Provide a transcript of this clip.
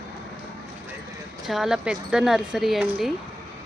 చాలా పెద్ద నర్సరీ అండి.